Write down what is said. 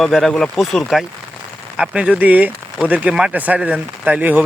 ভেড়াগুলো প্রচুর খায়। আপনি যদি ওদেরকে মাঠে ছাড়ে দেন তাইলেই হবে।